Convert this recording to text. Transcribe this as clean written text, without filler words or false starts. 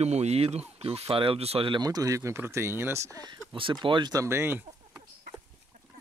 Moído, que o farelo de soja ele é muito rico em proteínas. Você pode também